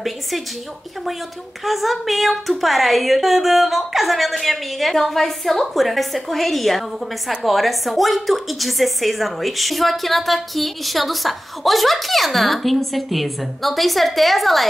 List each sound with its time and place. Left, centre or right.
1.6 s a woman's voice: centre